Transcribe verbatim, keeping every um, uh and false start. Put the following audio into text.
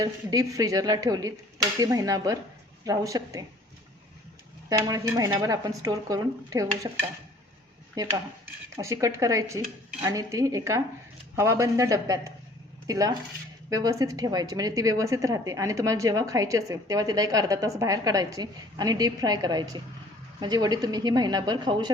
Deep फ्रीजरला ठेवलीत तर ती महिनाभर राहू शकते. त्यामुळे ही महिनाभर आपण स्टोअर करून ठेवू शकता. हे पहा, अशी कट करायची आणि ती एका हवाबंद डब्यात तिला व्यवस्थित ठेवायची, म्हणजे ती व्यवस्थित राहते. आणि तुम्हाला जेव्हा खायची असेल तेव्हा तिला एक अर्धा तास बाहेर काढायची आणि डीप फ्राय करायची, म्हणजे वडी तुम्ही ही महिनाभर खाऊ शकता.